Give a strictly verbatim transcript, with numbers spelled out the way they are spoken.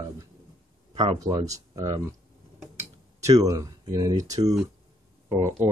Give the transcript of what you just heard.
Um, power plugs. Um, two of them. You're gonna need two or, or.